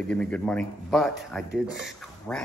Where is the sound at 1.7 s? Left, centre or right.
Centre.